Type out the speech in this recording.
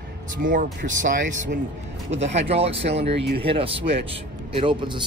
It's more precise. When with the hydraulic cylinder, you hit a switch, it opens the